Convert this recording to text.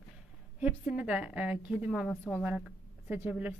Hepsini de kedi maması olarak seçebilirsiniz.